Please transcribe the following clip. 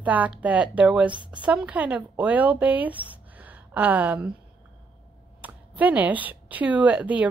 Fact that there was some kind of oil base finish to the